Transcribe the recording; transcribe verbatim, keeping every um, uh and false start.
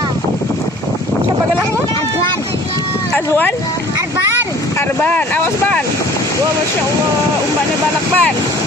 Siapa gelarmu? Arban. Azwan? Arban. Arban. Awas Ban. Wah, Masya Allah, umbaknya balak Ban.